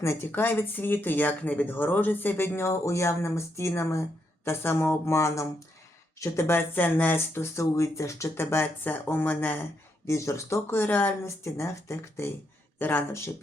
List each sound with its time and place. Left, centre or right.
0.0 s speech: left
0.3 s speech: left
4.4 s speech: left
6.5 s speech: left
7.3 s speech: left
8.4 s speech: left
10.1 s speech: left
10.7 s speech: left
11.4 s speech: left
12.8 s speech: left